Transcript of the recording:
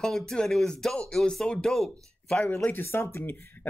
too, and it was dope. It was so dope. If I relate to something and